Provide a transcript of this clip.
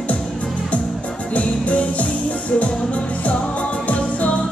Di preciso non so, posso.